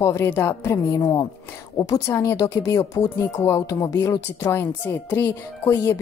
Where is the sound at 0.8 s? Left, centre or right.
Left.